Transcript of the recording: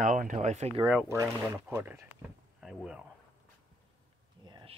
Now, until I figure out where I'm going to put it. I will. Yes.